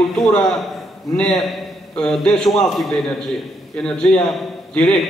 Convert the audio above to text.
Cultura ne dă și un alt tip de energie. Energia directă.